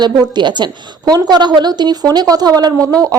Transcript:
ভর্তি আছেন। ফোন করা হলেও তিনি ফোনে কথা বলার মতো।